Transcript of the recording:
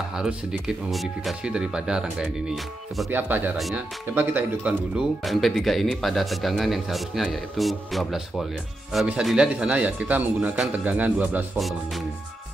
Harus sedikit memodifikasi daripada rangkaian ini ya. Seperti apa caranya? Coba kita hidupkan dulu MP3 ini pada tegangan yang seharusnya, yaitu 12 volt ya. Bisa dilihat di sana ya, kita menggunakan tegangan 12 volt teman-teman ya.